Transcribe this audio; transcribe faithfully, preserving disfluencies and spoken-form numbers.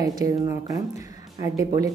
ചെയ്ത് നോക്കണം. അടിപൊളി.